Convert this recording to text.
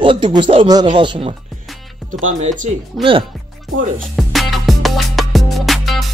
Ό,τι γουστάρουμε θα ανεβάσουμε. Το πάμε έτσι; Ναι. Ωραίος.